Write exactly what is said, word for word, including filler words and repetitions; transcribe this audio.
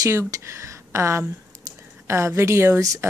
YouTubed um, uh, videos.